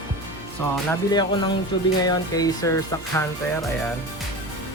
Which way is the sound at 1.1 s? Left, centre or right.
Centre.